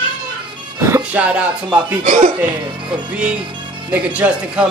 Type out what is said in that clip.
Shout out to my people out there. For B, nigga Justin coming.